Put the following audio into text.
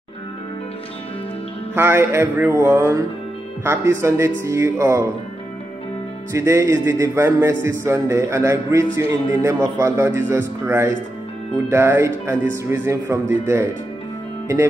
Hi everyone, happy Sunday to you all. Today is the Divine Mercy Sunday, and I greet you in the name of our Lord Jesus Christ, who died and is risen from the dead. In a